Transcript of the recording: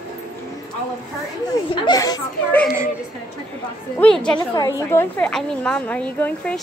All of her information on the top part, and then you're just going to check the boxes. Wait, Jennifer, are you going for? I mean, Mom, are you going first?